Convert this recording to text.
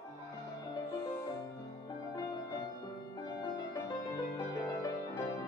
(no speech)